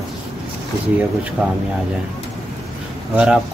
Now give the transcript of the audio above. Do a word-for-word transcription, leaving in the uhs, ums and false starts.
किसी के कुछ काम ही आ जाए। अगर आप।